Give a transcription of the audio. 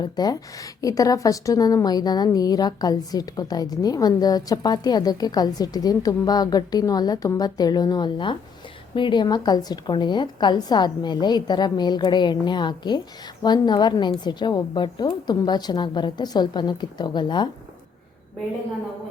ಬರುತ್ತೆ. ಈ ಥರ ಫಸ್ಟು ನಾನು ಮೈದಾನ ನೀರಾಗಿ ಕಲಸಿಟ್ಕೋತಾ ಇದ್ದೀನಿ. ಒಂದು ಚಪಾತಿ ಅದಕ್ಕೆ ಕಲಸಿಟ್ಟಿದ್ದೀನಿ. ತುಂಬ ಗಟ್ಟಿನೂ ಅಲ್ಲ, ತುಂಬ ತೆಳುನೂ ಅಲ್ಲ, ಮೀಡಿಯಮಾಗಿ ಕಲಸಿಟ್ಕೊಂಡಿದ್ದೀನಿ. ಅದು ಕಲಸಾದ್ಮೇಲೆ ಈ ಥರ ಮೇಲ್ಗಡೆ ಎಣ್ಣೆ ಹಾಕಿ 1 ಅವರ್ ನೆನೆಸಿಟ್ರೆ ಒಬ್ಬಟ್ಟು ತುಂಬ ಚೆನ್ನಾಗಿ ಬರುತ್ತೆ, ಸ್ವಲ್ಪನೂ ಕಿತ್ತೋಗಲ್ಲ. ಬೇಳೆನ ನಾವು.